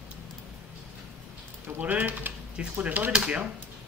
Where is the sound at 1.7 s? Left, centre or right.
Right.